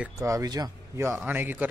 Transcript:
एक का भी जा या आने की कर।